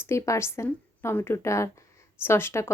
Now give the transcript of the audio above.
বুঝতেই পারছেন টমেটোটার সসটা।